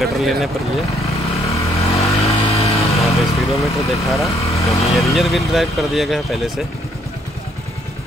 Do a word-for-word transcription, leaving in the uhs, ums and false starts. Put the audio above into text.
लेने पर ये यहाँ पे स्पीडोमीटर दिखा रहा, क्योंकि ये rear wheel drive कर दिया गया है पहले से।